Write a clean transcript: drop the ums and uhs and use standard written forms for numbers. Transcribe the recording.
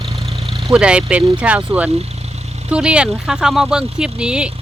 ผู้ใดเป็นชาวสวน ทุเรียนค่ะเข้ามาเบิ่งคลิปนี้